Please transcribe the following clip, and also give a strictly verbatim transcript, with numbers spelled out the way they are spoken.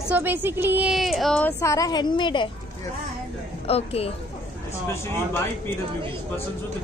So basically ये uh, सारा handmade है। Okay. Especially by P W Ds, persons with.